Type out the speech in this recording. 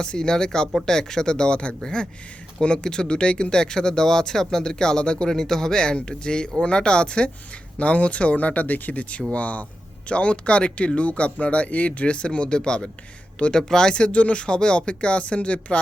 ইনারে কাপড়টা একসাথে দেওয়া থাকবে। হ্যাঁ, কোনো কিছু দুটাই কিন্তু একসাথে দেওয়া আছে, আপনাদেরকে আলাদা করে নিতে হবে। অ্যান্ড যেই ওড়নাটা আছে, নাম হচ্ছে ওড়নাটা দেখিয়ে দিচ্ছি। ওয়াও, চমৎকার একটি লুক আপনারা এই ড্রেসের মধ্যে পাবেন। তো এটা প্রাইসের জন্য সবাই অপেক্ষা আছেন যে।